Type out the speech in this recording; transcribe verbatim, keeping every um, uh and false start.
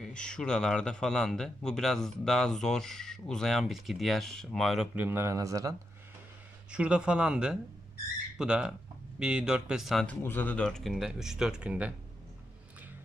Şuralarda falandı. Bu biraz daha zor uzayan bitki diğer Myriophyllum'lara nazaran. Şurada falandı. Bu da bir dört beş santim uzadı dört günde, üç dört günde.